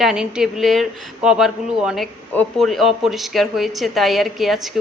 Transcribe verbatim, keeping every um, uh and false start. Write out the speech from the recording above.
Dining টেবিলের কভারগুলো অনেক অপরিষ্কার হয়েছে, তাই আর কি আজকে।